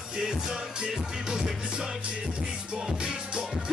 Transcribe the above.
Kids, sun kids, people drink the sun kids, beach ball, beach ball.